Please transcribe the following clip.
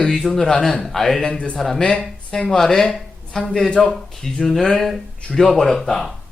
의존을 하는 아일랜드 사람의 생활의 상대적 기준을 줄여버렸다.